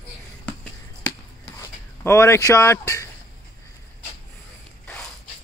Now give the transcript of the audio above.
और एक शॉट।